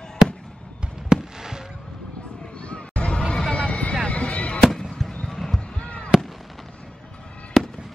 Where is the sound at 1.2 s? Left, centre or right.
Centre.